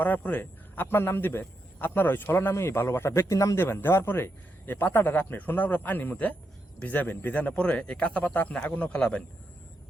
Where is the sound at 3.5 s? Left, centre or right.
Left; by 9.2 s centre.